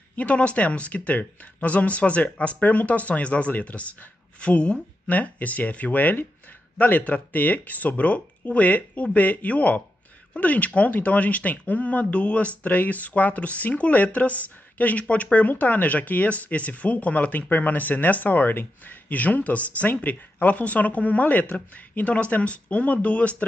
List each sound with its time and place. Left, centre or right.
0.1 s speech: left